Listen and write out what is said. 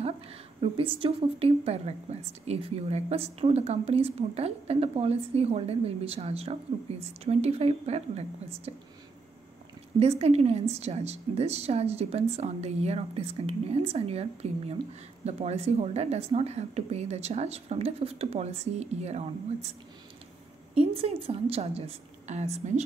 Rupees 250 per request. If you request through the company's portal, then the policy holder will be charged of rupees 25 per request. Discontinuance charge. This charge depends on the year of discontinuance and your premium. The policyholder does not have to pay the charge from the fifth policy year onwards. Insights on charges. As mentioned